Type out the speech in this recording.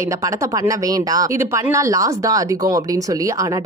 இந்த படத்தை பண்ண வேண்டாம், இது பண்ணா லாஸ் தான் அதிகம் அப்படின்னு சொல்லி. ஆனா